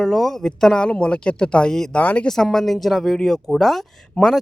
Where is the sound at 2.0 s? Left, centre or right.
Left.